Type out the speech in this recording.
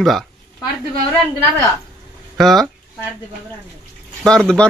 होनबा? बारदोबाबो रानगोन आरो। हा? बारदोबाबो रानगोन। बारदो।